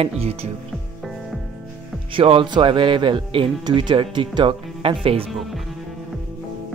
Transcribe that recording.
And YouTube. She also available in Twitter, TikTok and Facebook.